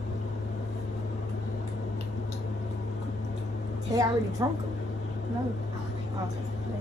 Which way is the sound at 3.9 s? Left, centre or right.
Centre.